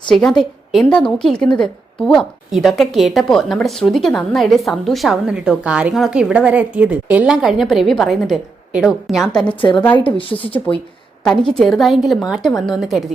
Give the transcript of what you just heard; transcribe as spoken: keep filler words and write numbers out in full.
ശ്രീകാന്തെ, എന്താ നോക്കി നിൽക്കുന്നത്? പോവാം. ഇതൊക്കെ കേട്ടപ്പോ നമ്മുടെ ശ്രുതിക്ക് നന്നായിട്ട് സന്തോഷാവുന്നുണ്ട് കേട്ടോ, കാര്യങ്ങളൊക്കെ ഇവിടെ വരെ എത്തിയത്. എല്ലാം കഴിഞ്ഞപ്പോ രവി പറയുന്നുണ്ട്, എടോ ഞാൻ തന്നെ ചെറുതായിട്ട് വിശ്വസിച്ചു പോയി, തനിക്ക് ചെറുതായെങ്കിലും മാറ്റം വന്നു എന്ന് കരുതി.